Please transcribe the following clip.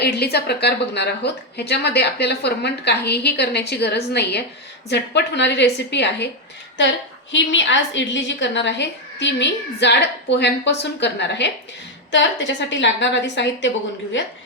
इडलीचा प्रकार बघणार आहोत. ह्याच्यामध्ये आपल्याला फर्मंट काहीही करण्याची गरज नाही आहे, झटपट होणारी रेसिपी आहे. तर ही मी आज इडली जी करणार आहे ती मी जाड पोह्यांपासून करणार आहे. तर त्याच्यासाठी लागणार आधी साहित्य बघून घेऊयात.